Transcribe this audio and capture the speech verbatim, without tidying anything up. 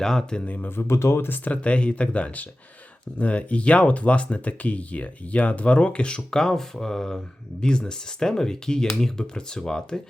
Ними, вибудовувати стратегії і так далі. Е, І я, от, власне, такий є. Я два роки шукав е, бізнес-системи, в якій я міг би працювати.